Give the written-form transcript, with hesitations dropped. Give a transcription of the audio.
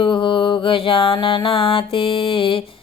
हो गजानना ते.